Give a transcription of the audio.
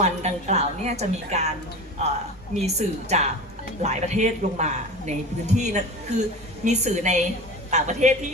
วันดังกล่าวเนี่ยจะมีการ มีสื่อจากหลายประเทศลงมาในพื้นที่นะคือมีสื่อในต่างประเทศที่